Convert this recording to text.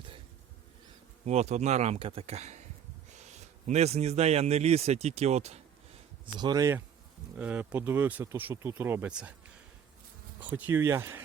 От одна рамка така. Вниз гнізда я не ліз, я тільки от згори подивився, то, що тут робиться. Хотів я.